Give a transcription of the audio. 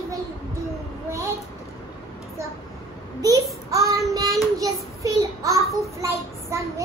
Will do it. So this arm man just fell off of like somewhere.